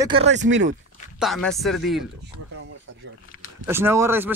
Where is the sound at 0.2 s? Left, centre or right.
Right.